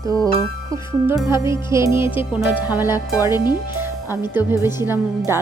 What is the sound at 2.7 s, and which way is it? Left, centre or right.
Speech, centre.